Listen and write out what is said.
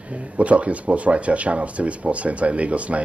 We're talking sports right here, Channels TV Sports Center in Lagos, Nigeria.